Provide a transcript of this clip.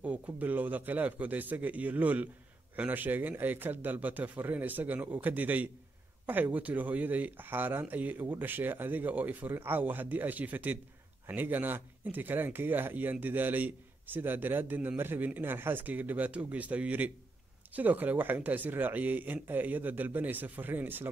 Uu ku bilowda khilaafkooda isaga iyo Luul, wuxuuna sheegay in ay ka dalbatay furiin, isagana uu ka diiday. Waxay ugu tiri hooyaday xaaraan ayay igu dhashay adiga oo ifurin caawa haddii aad jiifatid, anigana intii karaankayga ah ayaan dadaalay, sidaa daraaddeedna ma rabin inaan xaaskayga dhibaato u geysta, ayuu yidhi. Sidoo kale waxaa intaasi raaciyey in ay iyada dalbanaysa furiin isla.